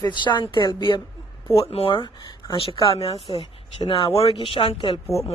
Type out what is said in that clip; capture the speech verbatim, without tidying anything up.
It's Chantel babe Portmore, and she call me and say she not worry give Chantel Portmore.